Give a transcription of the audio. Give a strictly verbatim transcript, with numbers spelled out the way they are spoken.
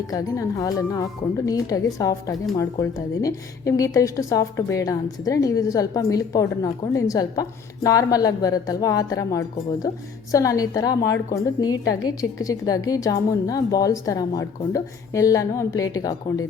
ಅದಕ್ಕಾಗಿ ನಾನು ಹಾಲನ್ನು ಹಾಕ್ಕೊಂಡು ನೀಟಾಗಿ ಸಾಫ್ಟಾಗಿ ಮಾಡ್ಕೊಳ್ತಾ ಇದ್ದೀನಿ. ನಿಮ್ಗೆ ಈ ಥರ ಇಷ್ಟು ಸಾಫ್ಟ್ ಬೇಡ ಅನಿಸಿದ್ರೆ ನೀವು ಇದು ಸ್ವಲ್ಪ ಮಿಲ್ಕ್ ಪೌಡ್ರನ್ನ ಹಾಕ್ಕೊಂಡು ಇನ್ನು ಸ್ವಲ್ಪ ನಾರ್ಮಲಾಗಿ ಬರುತ್ತಲ್ವ, ಆ ಥರ ಮಾಡ್ಕೋಬೋದು. ಸೊ ನಾನು ಈ ಥರ ಮಾಡಿಕೊಂಡು ನೀಟಾಗಿ ಚಿಕ್ಕ ಚಿಕ್ಕದಾಗಿ ಜಾಮೂನ್ನ ಬಾಲ್ಸ್ ಥರ ಮಾಡಿಕೊಂಡು ಎಲ್ಲನೂ ಒಂದು ಪ್ಲೇಟಿಗೆ ಹಾಕ್ಕೊಂಡಿದ್ದೀನಿ.